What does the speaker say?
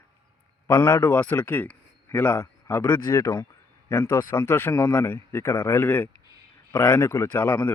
పల్నాడు వాసులకి ఇలా అభివృద్ధి చేయటం ఎంతో సంతోషంగా ఉందని ఇక్కడ రైల్వే ప్రయాణికులు చాలామంది.